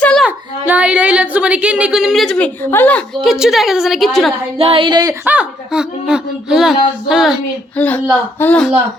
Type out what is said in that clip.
আল্লাহ, লা ইলাহা ইল্লা আনতা সুবহানাকা ইন্নী কুনতু মিনাজ জালিমিন। আল্লাহ, কিচ্ছু দেখা যাচ্ছে না, কিচ্ছু না। লা ইলাহা আল্লাহ আল্লাহ আল্লাহ আল্লাহ। আল্লাহ।